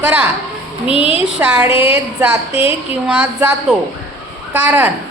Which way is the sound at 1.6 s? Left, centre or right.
Left.